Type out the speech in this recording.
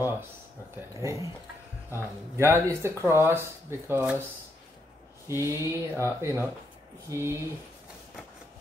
Cross. Okay. God is the cross because He.